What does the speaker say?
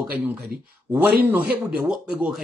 Kañum kadi warinno heɓude woɓɓe goo kadi.